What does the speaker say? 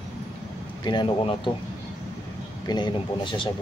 Pinano ko na to. Pinainom ko na siya sa